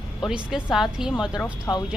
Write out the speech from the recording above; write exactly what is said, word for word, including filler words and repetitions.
और इसके साथ ही mother of thousand.